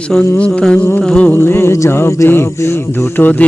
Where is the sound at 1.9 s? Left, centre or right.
Left.